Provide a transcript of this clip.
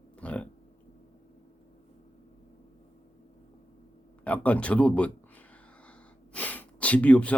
예. 약간 저도 뭐 집이 없어.